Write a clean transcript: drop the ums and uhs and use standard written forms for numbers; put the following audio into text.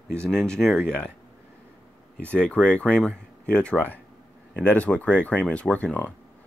He's an engineer guy. He said Craig Kramer, he'll try. And that is what Craig Kramer is working on.